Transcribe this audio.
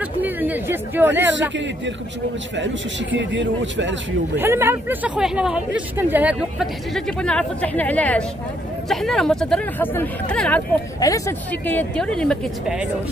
Gestionnaire ولا الشكاية ديالكم نتوما ما تفعلوش، والشكايه ديالو هو تفاعلت في يومين. حنا ما عرفناش أخويا، حنا علاش كندير هاد الوقفة الاحتجاجية، بغينا نعرفوا حتى حنا علاش، حتى حنا راه متضررين، خاصنا حقنا نعرفوا علاش هاد الشكايات ديالو اللي ما كيتفاعلوش.